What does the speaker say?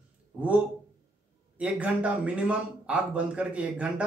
वो 1 घंटा मिनिमम आँख बंद करके 1 घंटा।